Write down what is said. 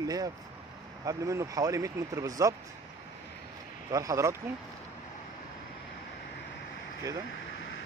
اللي هي قبل منه بحوالي 100 متر بالظبط. تمام حضراتكم كده.